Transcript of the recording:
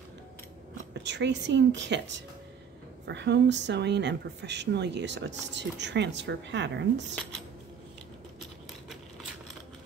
A tracing kit for home sewing and professional use. So it's to transfer patterns.